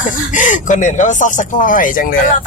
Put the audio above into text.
คนอื่นเขา subscribe จังเลย